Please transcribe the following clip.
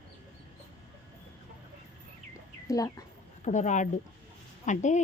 ఇలా అక్కడ రాడ్డు అంటే.